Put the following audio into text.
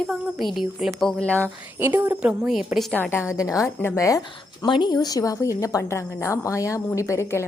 வாங்க வீடியோக்குள்ளே போகலாம். இது ஒரு ப்ரொமோ எப்படி ஸ்டார்ட் ஆகுதுன்னா, நம்ம மணியும் சிவாவும் என்ன பண்ணுறாங்கன்னா, மாயா 3 பேரும்.